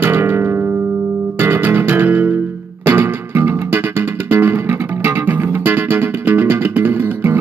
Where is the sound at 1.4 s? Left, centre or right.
Right.